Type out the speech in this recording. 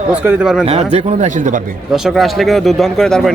বুঝ করে দিতে পারবেন তো? হ্যাঁ, যে কোনো দিন এসে নিতে পারবে। দর্শকরা আসলে কিন্তু দুধ দহন করে তারপর।